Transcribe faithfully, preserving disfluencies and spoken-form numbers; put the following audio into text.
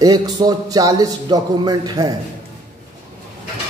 एक सौ चालीस डॉक्यूमेंट हैं।